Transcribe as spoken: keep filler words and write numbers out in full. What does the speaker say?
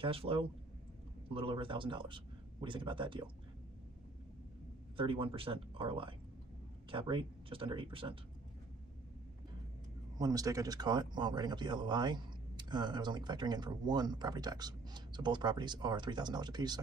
Cash flow, a little over a thousand dollars. What do you think about that deal? thirty-one percent R O I. Cap rate, just under eight percent. One mistake I just caught while writing up the L O I, uh, I was only factoring in for one property tax. So both properties are three thousand dollars a piece.